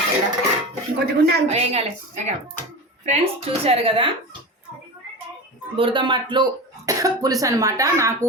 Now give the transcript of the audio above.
ఏం కాలే. ఫ్రెండ్స్ చూశారు కదా, బురదమట్లు పులుసు అనమాట. నాకు.